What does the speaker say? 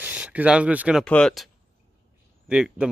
Because I was just going to put the